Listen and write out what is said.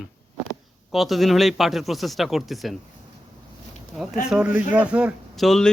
কতদিন হলে এই পাটের প্রসেসটা করতেছেন? তো 40 বছর। 40।